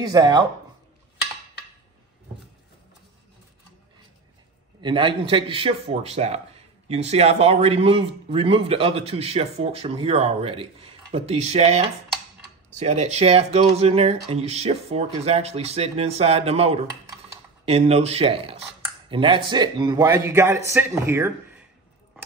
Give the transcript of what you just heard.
Out. And now you can take your shift forks out. You can see I've already removed the other two shift forks from here already. But the shaft, see how that shaft goes in there? And your shift fork is actually sitting inside the motor in those shafts. And that's it. And while you got it sitting here,